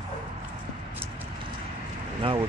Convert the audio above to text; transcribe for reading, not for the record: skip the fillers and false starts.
Now we're